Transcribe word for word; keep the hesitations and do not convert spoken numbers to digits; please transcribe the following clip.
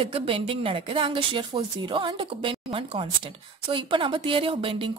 Bending நடக்குது, அங்கே shear force zero and bending moment constant. So இப்போ நம்ம theory of bending.